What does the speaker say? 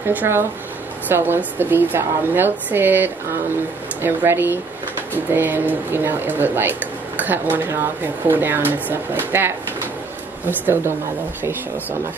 Control. So once the beads are all melted and ready, then, you know, it would like cut on and off and cool down and stuff like that. I'm still doing my little facial, so my